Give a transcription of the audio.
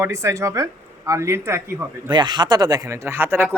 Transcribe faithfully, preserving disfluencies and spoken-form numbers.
Body size হবে আর লেন্থটা একই হবে। ভাইয়া হাতাটা দেখেন, এটার হাতাটা খুব।